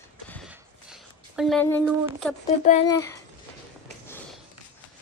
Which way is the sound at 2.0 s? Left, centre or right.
Centre.